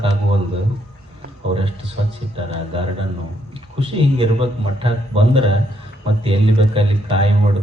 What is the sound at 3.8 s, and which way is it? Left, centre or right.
A man's voice, centre.